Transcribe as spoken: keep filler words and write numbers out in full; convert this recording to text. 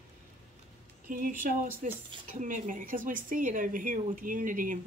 Can you show us this commitment? Because we see it over here with unity and